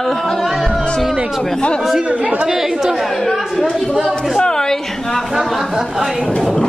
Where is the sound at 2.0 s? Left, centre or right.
Right.